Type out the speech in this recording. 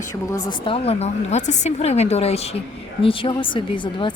Що було заставлено. 27 гривень, до речі. Нічого собі, за 20.